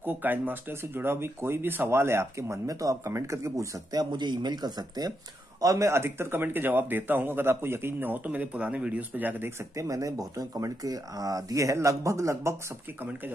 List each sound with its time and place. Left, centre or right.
0.0 s speech: right
5.6 s a man's voice: right
9.8 s speech: right